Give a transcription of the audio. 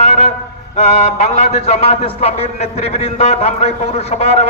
বাংলাদেশ জামায়াতে ইসলামীর নেতৃবৃন্দ, ধামরাই পৌরসভার।